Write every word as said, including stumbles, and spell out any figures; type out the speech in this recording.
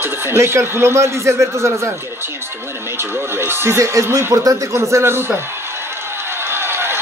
Le calculó mal, dice Alberto Salazar. Dice, es muy importante conocer la ruta.